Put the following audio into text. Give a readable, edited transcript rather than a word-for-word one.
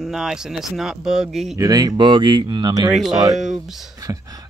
Nice, and it's not bug eaten. It ain't bug eating. I mean, three lobes. Like,